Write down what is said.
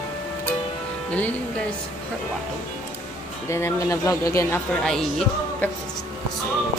Gonna leave you guys for a while. Then I'm gonna vlog again after I eat breakfast. So.